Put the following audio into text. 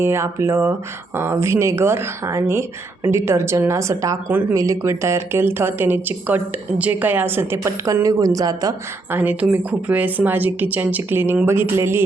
आपलं व्हिनेगर आणि डिटर्जंट असं टाकून मी लिक्विड तयार केलं होतं. त्याने चिकट जे काही असेल ते पटकन निघून जातं. आणि तुम्ही खूप वेळेस माझी किचनची क्लिनिंग बघितलेली.